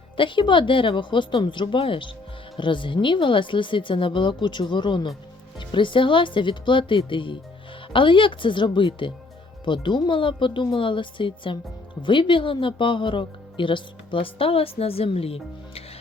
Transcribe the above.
Та хіба дерево хвостом зрубаєш? Розгнівалась лисиця на балакучу ворону й присяглася відплатити їй. Але як це зробити? Подумала, подумала лисиця, вибігла на пагорок і розпласталась на землі.